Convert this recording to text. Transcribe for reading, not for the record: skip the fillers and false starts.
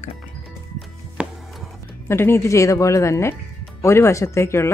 എന്നിട്ടിനി ഇത് ചെയ്ത പോലെ തന്നെ ഒരു വശത്തേക്കുള്ള